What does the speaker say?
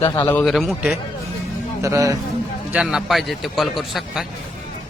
झाडाला वगैरे मोठे, तर ज्यांना पाहिजे ते कॉल करू शकता.